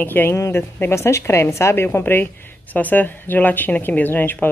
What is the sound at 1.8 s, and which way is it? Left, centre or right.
Speech, left.